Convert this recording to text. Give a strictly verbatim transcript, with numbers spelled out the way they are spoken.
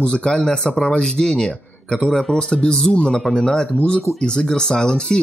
Музыкальное сопровождение, которое просто безумно напоминает музыку из игр Silent Hill.